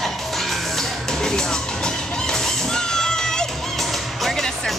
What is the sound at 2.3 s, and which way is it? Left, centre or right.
Music, centre.